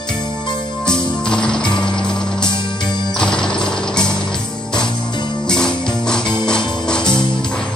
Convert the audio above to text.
(no speech)